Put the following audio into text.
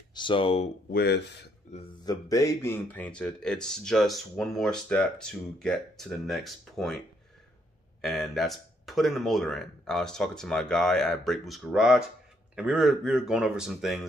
So with the bay being painted, it's just one more step to get to the next point, and that's putting the motor in. I was talking to my guy at Brakeboost Garage, and we were going over some things.